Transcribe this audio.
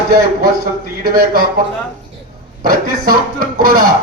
ఉపాధ్యాయ పోస్టులు తీయడమే కాకుండా ప్రతి సంవత్సరం కూడా.